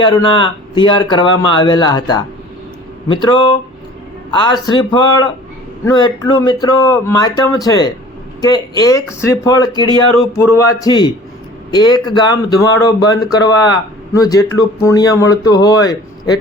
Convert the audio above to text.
કીડિયારુના તૈયાર કરવામાં આવેલા હતા. મિત્રો, આ શ્રીફળનું એટલું મિત્રો માધ્યમ છે કે એક શ્રીફળ કીડિયારું પૂરવાથી એક ગામ ધુમાડો બંધ કરવાનું જેટલું પુણ્ય મળતું હોય.